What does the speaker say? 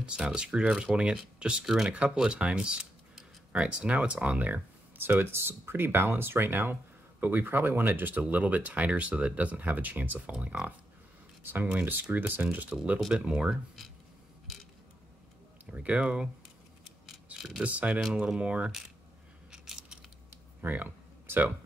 So now the screwdriver's holding it. Just screw in a couple of times. All right, so now it's on there. So it's pretty balanced right now, but we probably want it just a little bit tighter so that it doesn't have a chance of falling off. So I'm going to screw this in just a little bit more. There we go. Screw this side in a little more. There we go. So